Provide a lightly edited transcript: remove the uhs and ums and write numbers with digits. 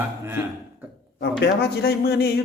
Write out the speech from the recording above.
นะ เอาแปลว่าสิได้มื้อนี้อยู่